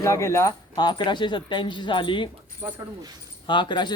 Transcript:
गेला. हा 1187 साली, हा 1100.